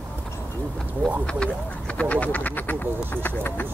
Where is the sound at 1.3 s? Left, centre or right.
Centre.